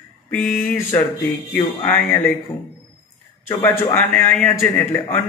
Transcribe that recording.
પી શરતી ક્યુ, આ અહીંયા લખ્યું. જો પાછું આને અહીંયા છે ને એટલે.